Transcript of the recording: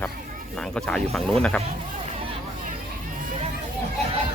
ครับ หนังก็ฉายอยู่ฝั่งนู้นนะครับ